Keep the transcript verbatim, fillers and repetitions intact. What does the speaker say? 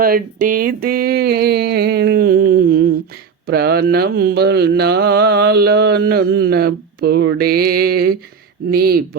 పట్టితి. ప్రాణంబుల్ నాలోనున్నప్పుడే నీ.